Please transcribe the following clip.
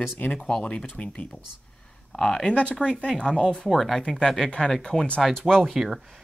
This inequality between peoples. And that's a great thing. I'm all for it. I think that it kind of coincides well here.